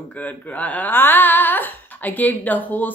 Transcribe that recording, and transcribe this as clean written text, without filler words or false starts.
Good. I gave the whole